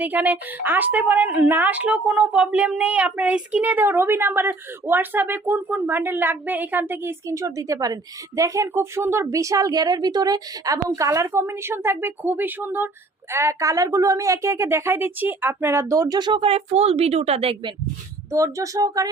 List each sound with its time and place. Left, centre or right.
0.0 s a woman's voice: right
8.4 s speech: right
9.3 s a woman's voice: right
13.3 s a woman's voice: right
15.9 s speech: right
18.3 s a woman's voice: right